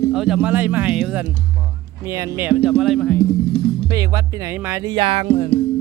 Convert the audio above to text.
เอาจะมาไล่มาให้ว่าซั่น เมียนแม่มันจะมาไล่มาให้ พระเอกวัดไปไหนมาหรือยังเพิ่น